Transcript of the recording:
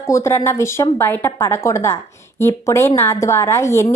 కూతురన్న విషయం బయట పడకూడదా? ఇప్పుడే నా ద్వారా ఎన్ని